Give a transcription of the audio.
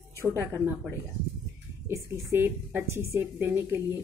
छोटा करना पड़ेगा। इसकी शेप, अच्छी शेप देने के लिए।